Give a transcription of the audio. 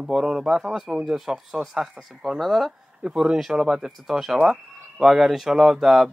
باران و برف هم است و اونجا ساخت ساز سخت است، امکان نداره. این پروژه ان شاء الله بعد افتتاح شوه و اگر ان شاء الله در.